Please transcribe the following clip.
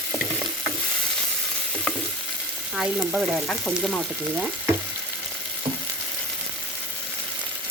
Oil ரொம்ப விட வேண்டாம், கொஞ்சமாக விட்டுக்குங்க.